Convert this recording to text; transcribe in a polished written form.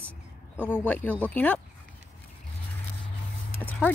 Over what you're looking up. It's hard.